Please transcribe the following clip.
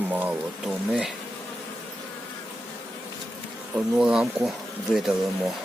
Мало, то ми одну рамку видалимо.